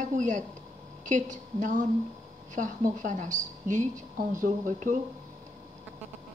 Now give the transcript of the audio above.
نگوید کت نه آن فهم و فن است، لیک آن ذوق تو.